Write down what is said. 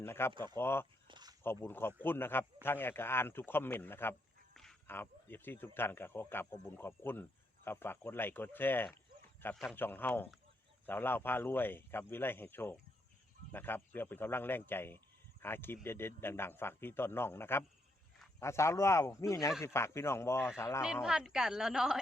นะครับก็ขอ ขอบบุญขอบคุณนะครับทางแอดก็อ่านทุกคอมเมนต์นะครับ ครับ FC ทุกท่านก็ขอกราบขอบบุญขอบคุณครับฝากกดไลค์กดแชร์ครับทางช่องเฮา สาวเล่าวผ้ารวยครับวิไลให้โชค นะครับ เพื่อเป็นกำลังแรงใจหาคลิปเด็ดๆดัง ๆ ฝากพี่ต้นน้องนะครับ สาวเล่าวมีหยังสิฝากพี่น้องบ่สาวเล่าว ลิ้น เฮา พันกันแล้วเนาะ